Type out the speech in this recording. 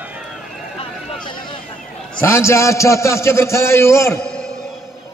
Sanjar Chortoqga bir qarab yubor.